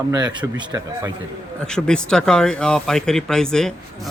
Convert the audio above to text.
আপনার 120 টাকা পাইকারি। 120 টাকায় পাইকারি প্রাইসে।